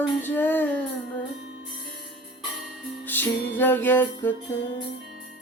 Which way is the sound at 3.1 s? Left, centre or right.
Centre.